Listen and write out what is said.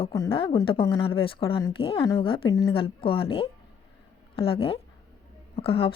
కాకుండా గుంత పొంగనాలు వేసుకోవడానికి అనువుగా పిండిని కలుపుకోవాలి. అలాగే ఒక హాఫ్